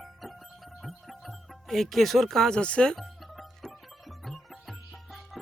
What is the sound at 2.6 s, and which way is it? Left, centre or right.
Speech, centre.